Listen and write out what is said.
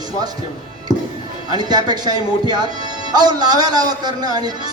विश्वास ठेवणं आणि त्यापेक्षाही मोठी आत, अहो, लाव्या लावा करणं आणि.